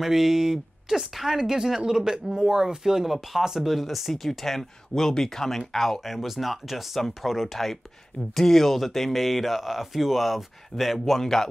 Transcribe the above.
Maybe just kind of gives you that little bit more of a feeling of a possibility that the CQ10 will be coming out and was not just some prototype deal that they made a few of that one got